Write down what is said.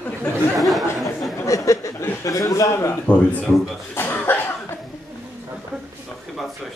Powiedz tu. No chyba coś.